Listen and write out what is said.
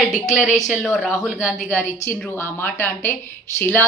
డిక్లరేషన్లో రాహుల్ గాంధీ గారు ఇచ్చిండ్రు ఆ మాట. అంటే శిలా.